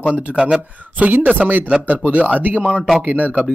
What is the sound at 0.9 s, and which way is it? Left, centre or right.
Speech, right.